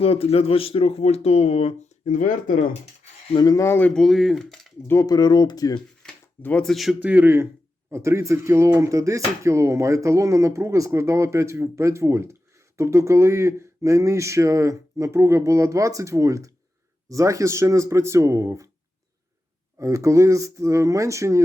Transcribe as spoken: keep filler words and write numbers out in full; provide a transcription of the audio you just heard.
Для двадцятичотирьохвольтового інвертора номінали були до переробки двадцять чотири, тридцять кілоом та десять кілоом, а еталонна напруга складала п'ять, п'ять вольт. Тобто, коли найнижча напруга була двадцять вольт, захист ще не спрацьовував. Коли менше,